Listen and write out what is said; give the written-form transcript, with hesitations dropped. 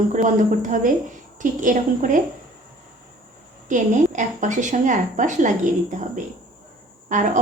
করে বন্ধ করতে হবে। ঠিক এরকম করে টেনে এক পাশের সঙ্গে আর এক পাশ লাগিয়ে দিতে হবে। আর।